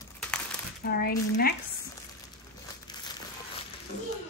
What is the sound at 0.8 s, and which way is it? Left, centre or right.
Speech, left.